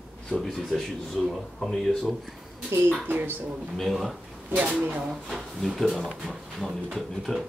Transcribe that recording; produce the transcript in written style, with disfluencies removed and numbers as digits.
So this is a Shih Tzu. How many years old? 8 years old. Male, huh? Yeah, male. Neutered or not? Not neutered. Neutered.